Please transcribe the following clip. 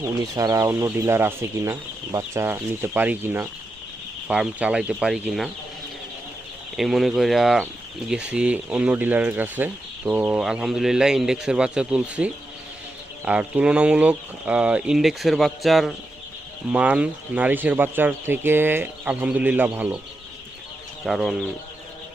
উনি ছাড়া অন্য ডিলার আছে কিনা, বাচ্চা নিতে পারি কিনা, ফার্ম চালাইতে পারি কিনা, এই মনে কইরা গেছি অন্য ডিলারের কাছে। তো আলহামদুলিল্লাহ ইন্ডেক্সের বাচ্চা তুলছি। আর তুলনামূলক ইন্ডেক্সের বাচ্চার মান নারিশের বাচ্চার থেকে আলহামদুলিল্লাহ ভালো, কারণ।